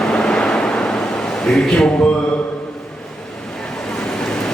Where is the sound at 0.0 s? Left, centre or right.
Centre.